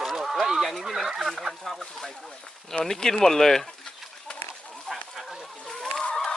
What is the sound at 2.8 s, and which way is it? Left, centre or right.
Speech, centre.